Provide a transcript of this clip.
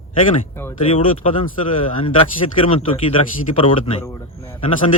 आहे का नाही? हो. तर एवढं उत्पादन सर, आणि द्राक्ष शेतकरी म्हणतो की द्राक्ष शेती परवडत नाही. परवडत नाही. त्यांना संदेश.